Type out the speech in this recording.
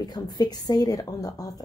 Become fixated on the author.